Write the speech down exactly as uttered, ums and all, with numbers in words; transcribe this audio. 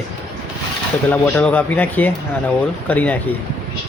તો પહેલાં બોટલો કાપી નાખીએ અને હોલ કરી નાખીએ.